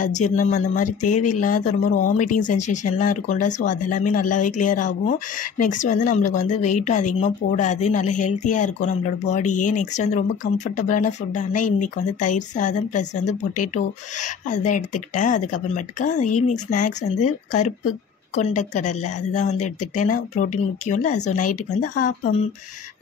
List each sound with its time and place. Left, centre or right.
0.2 s a woman's voice: left
14.2 s a woman's voice: left